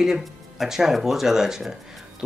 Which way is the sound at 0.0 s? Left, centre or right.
Centre.